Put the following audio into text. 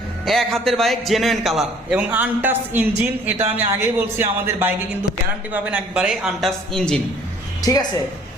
এক হাতের bike, genuine colour এবং আনটাচ ইঞ্জিন। এটা আমি আগেই বলছি, আমাদের বাইকে কিন্তু গ্যারান্টি পাবেন একবারে আনটাচ ইঞ্জিন, ঠিক আছে?